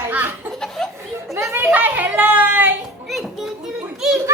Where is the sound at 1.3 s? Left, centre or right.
Right.